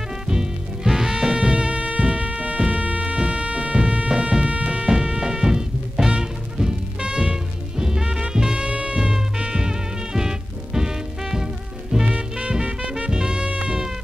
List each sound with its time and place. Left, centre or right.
0.3 s music: centre
12.1 s music: right